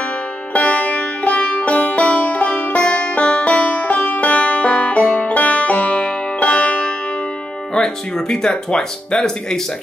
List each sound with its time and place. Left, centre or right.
0.5 s music: left
7.7 s speech: centre